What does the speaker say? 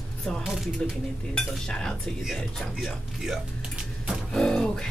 So I hope you're looking at this. So shout out to you, Zaddy Chop Chop. Yeah. Okay.